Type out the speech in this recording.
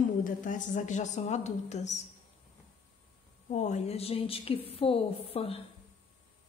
Muda, tá? Essas aqui já são adultas. Olha, gente, que fofa.